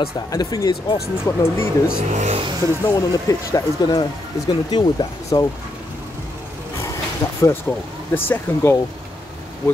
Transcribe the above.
That. And the thing is, Arsenal's got no leaders, so there's no one on the pitch that is gonna deal with that. So that first goal. The second goal was